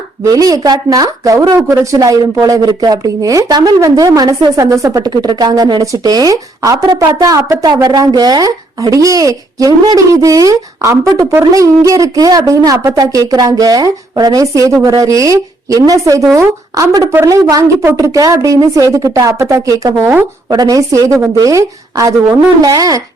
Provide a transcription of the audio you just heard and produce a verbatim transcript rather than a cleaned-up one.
வெளியே காட்டினா கௌரவ குறைச்சலாயிரும் போல இருக்கு அப்படின்னு தமிழ் வந்து மனசுல சந்தோஷப்பட்டுக்கிட்டு இருக்காங்க நினைச்சிட்டு. அப்புறம் பார்த்தா அப்பத்தா வர்றாங்க. அடியே என்னடி இது, அம்பட்டு பொருளை இங்க இருக்கு அப்படின்னு அப்பத்தா கேக்குறாங்க. உடனே சேது வர்றாரு. என்ன சேது, அம்பட்டு பொருளை வாங்கி போட்டிருக்க அப்படின்னு சேது கிட்ட அப்பத்தா கேட்கவும் உடனே சேது வந்து அது ஒண்ணும் இல்ல.